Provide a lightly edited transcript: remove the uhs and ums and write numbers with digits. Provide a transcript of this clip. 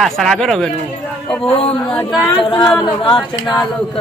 शराबे रहे नु। अब हम ना शराब आँख ना लौक।